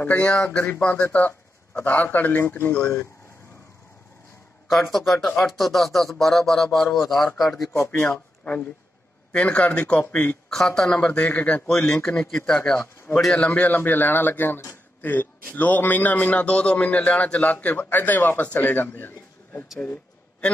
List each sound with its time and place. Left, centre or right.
0.0 s a man's voice: centre
2.7 s a man's voice: centre
4.9 s speech: centre
7.7 s speech: left
9.3 s a man's voice: centre
10.5 s a man's voice: centre
12.7 s speech: left
13.2 s a man's voice: centre
13.5 s a man's voice: left
19.8 s a sound: centre